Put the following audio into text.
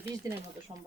20 দিনের মতো সম্ভব।